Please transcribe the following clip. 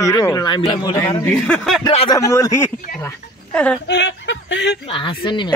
Hero Raja Moli. हाँस्छ नि।